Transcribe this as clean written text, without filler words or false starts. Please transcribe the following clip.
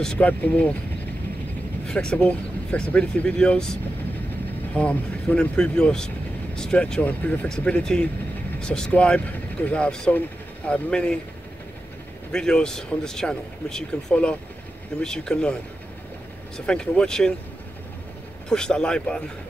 Subscribe for more flexibility videos. If you want to improve your stretch or improve your flexibility, subscribe, because I have many videos on this channel which you can follow and which you can learn. So thank you for watching. Push that like button.